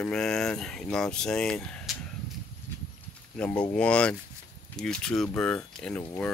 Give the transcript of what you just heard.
Man, you know what I'm saying? Number one YouTuber in the world.